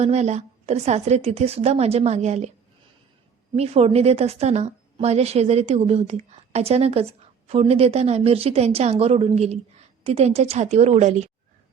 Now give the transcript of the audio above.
बनवायला तर सासरे तिथे सुद्धा माझ्या मागे आले. मी फोडणी देत असताना माझ्या शेजारी ते उभे होते. अचानकच फोडणी देताना मिरची त्यांच्या अंगावर उडून गेली. ती त्यांच्या छातीवर उडाली.